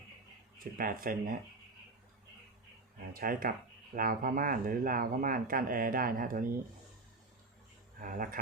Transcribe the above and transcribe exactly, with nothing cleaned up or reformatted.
สิบแปด เซนนะฮะ ใช้กับราวผ้าม่านหรือราวผ้าม่านกั้นแอร์ได้นะฮะตัวนี้ ราคา